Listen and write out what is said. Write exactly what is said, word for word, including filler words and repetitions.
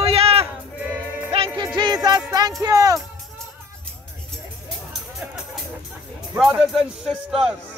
Hallelujah. Thank you, Jesus. Thank you. Brothers and sisters.